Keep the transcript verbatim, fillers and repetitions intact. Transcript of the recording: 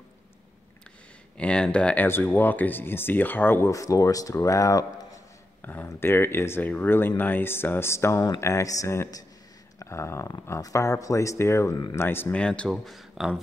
And, uh, as we walk, as you can see, hardwood floors throughout. Um, there is a really nice, uh, stone accent, um, uh, fireplace there with a nice mantle. Um,